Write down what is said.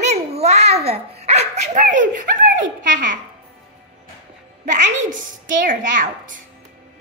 In lava. Ah, I'm burning, I'm burning. Haha. But I need stairs out.